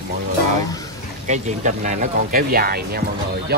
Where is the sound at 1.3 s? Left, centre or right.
Right.